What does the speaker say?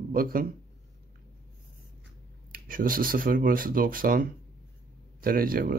Bakın. Şurası 0, burası 90 derece, burası.